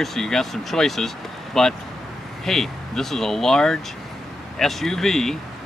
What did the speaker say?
So you got some choices, but hey, this is a large SUV.